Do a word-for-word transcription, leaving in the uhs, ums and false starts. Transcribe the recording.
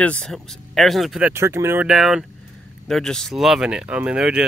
Ever since we put that turkey manure down, they're just loving it. I mean, they're just.